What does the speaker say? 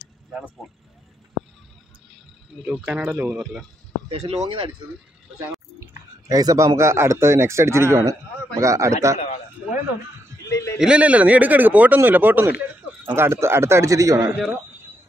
ഇതാണ് സ്പൂൺ. ലൂക്കാനാടെ ലോങ്ങല്ല. അത്യാവശ്യം ലോങ്ങിന്ന് അടിച്ചത്. ഗൈസ്, അപ്പോൾ നമുക്ക് അടുത്ത നെക്സ്റ്റ് അടിച്ചിരിക്കുവാണ്. നമുക്ക് അടുത്ത, ഇല്ല ഇല്ല ഇല്ല, നീ എടുക്ക എടുക്ക്, പോയിട്ടൊന്നുമില്ല പോയിട്ടൊന്നുമില്ല. നമുക്ക് അടുത്ത അടിച്ചിരിക്കുവാണ്.